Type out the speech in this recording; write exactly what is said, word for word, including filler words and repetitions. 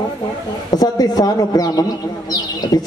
असाध्यै सानो ब्राह्मण।